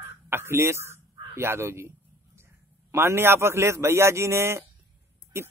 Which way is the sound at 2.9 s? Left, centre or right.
Right.